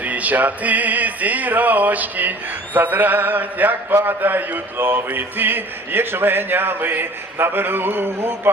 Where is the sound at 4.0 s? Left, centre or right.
Right.